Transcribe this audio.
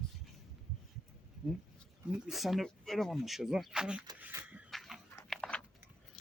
Hı? Biz seninle böyle mi anlaşacağız lan? Hı?